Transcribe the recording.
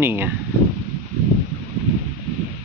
Ya.